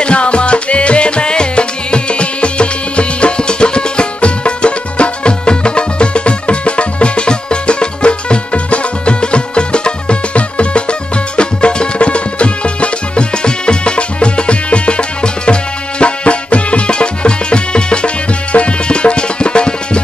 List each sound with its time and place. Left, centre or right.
0.0 s music: left